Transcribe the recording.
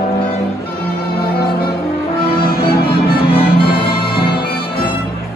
(no speech)